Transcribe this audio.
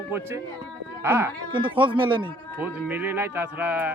করছে। হ্যাঁ, কিন্তু খোঁজ মেলেনি। খোঁজ মেলে নাই। তাছাড়া।